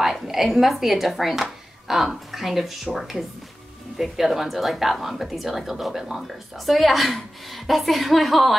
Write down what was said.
It must be a different kind of short because the other ones are like that long, but these are like a little bit longer. So yeah, that's the end of my haul.